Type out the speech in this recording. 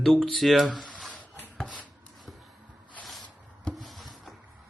Індукція.